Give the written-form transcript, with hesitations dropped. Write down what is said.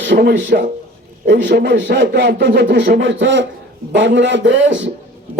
সমস্যা, এই সমস্যা একটা আন্তর্জাতিক সমস্যা। বাংলাদেশ।